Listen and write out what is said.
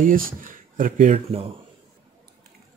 Is repaired now.